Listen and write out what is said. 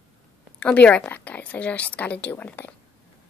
I'll be right back, guys. I just gotta do one thing.